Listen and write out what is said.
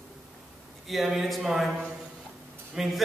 Yeah, I mean, it's mine. I mean,